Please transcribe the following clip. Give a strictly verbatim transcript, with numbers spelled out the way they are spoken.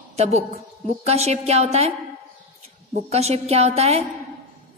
The book. Book का shape क्या होता है? बुक का शेप क्या होता है?